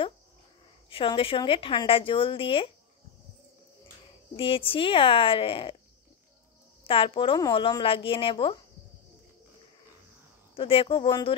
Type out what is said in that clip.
সঙ্গে সঙ্গে ঠান্ডা জল দিয়ে দিয়েছি, আর তারপরও মলম লাগিয়ে নেব। তো দেখো বন্ধুরা।